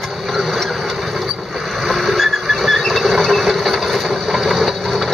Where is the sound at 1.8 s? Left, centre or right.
Centre.